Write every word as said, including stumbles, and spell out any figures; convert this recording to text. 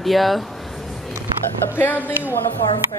Yeah. Apparently, one of our friends.